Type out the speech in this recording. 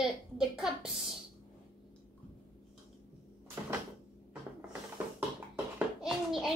The cups. And